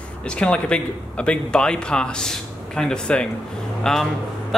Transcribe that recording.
It's kind of like a big bypass kind of thing.